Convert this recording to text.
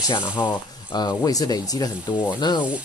下，然后我也是累积了很多。那。